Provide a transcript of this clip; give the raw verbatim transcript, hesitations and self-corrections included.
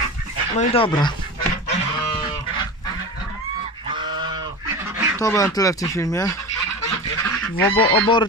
No i dobra. To było tyle w tym filmie. W obo obory.